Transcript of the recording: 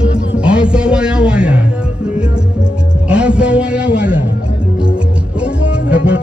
Ọzọ waya waya. Ọzọ waya waya. Ebe.